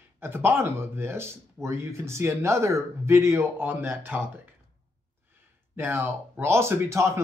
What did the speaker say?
At the bottom of this, where you can see another video on that topic. Now, we'll also be talking